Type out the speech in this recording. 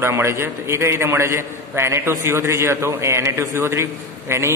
મળે છે. તો એ કઈ રીતે મળે છે? તો Na2CO3 જે હતો એ Na2CO3 એની.